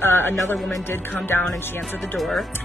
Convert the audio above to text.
Another woman did come down and she answered the door.